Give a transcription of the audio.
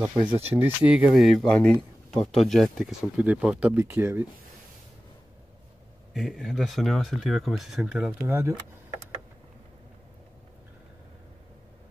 La presa accendisigari e i vani portaoggetti che sono più dei portabicchieri. E adesso andiamo a sentire come si sente l'autoradio.